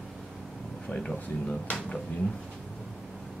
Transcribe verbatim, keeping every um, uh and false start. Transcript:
Five drops in, uh, drop in.